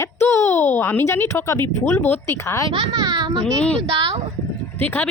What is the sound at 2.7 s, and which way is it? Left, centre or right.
Speech, right.